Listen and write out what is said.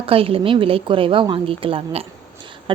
காய்களுமே விலை குறைவாக வாங்கிக்கலாங்க.